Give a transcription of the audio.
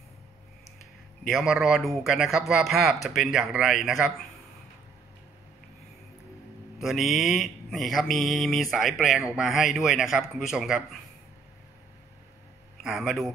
เดี๋ยวมารอดูกันนะครับว่าภาพจะเป็นอย่างไรนะครับ ตัวนี้นี่ครับมีสายแปลงออกมาให้ด้วยนะครับคุณผู้ชมครับ มาดู